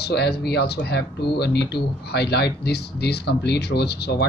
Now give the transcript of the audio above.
So as we also have to need to highlight these complete rows. So what